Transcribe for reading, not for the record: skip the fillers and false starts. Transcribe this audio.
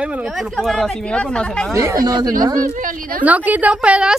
Me lo puedo agarrar así, mira, pues no hace nada. Sí, no hace nada. No quita un pedazo.